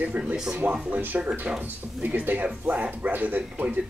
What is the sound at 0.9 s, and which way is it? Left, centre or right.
A man's voice, right.